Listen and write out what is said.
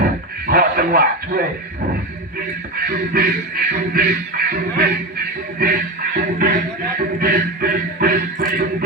เคาะจังหวะช่วย